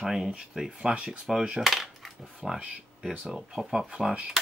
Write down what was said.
Change the flash exposure. The flash is a little pop-up flash.